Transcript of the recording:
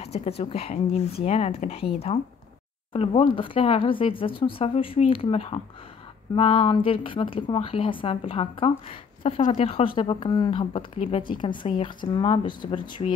حتى كتوكح عندي مزيان عاد كنحيدها. في ال bol ضفت ليها غير زيت زيتون صافي وشوية الملحة، ما ندير كيف ما قلت لكم نخليها simple هكا صافي. غادي نخرج دابا كنهبط كليباتي كنسيق تما باش تبرد شوية.